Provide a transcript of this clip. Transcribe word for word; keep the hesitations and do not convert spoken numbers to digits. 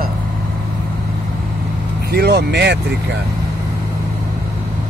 Quilométrica.